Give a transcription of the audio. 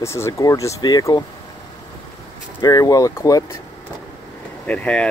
This is a gorgeous vehicle, very well equipped. It has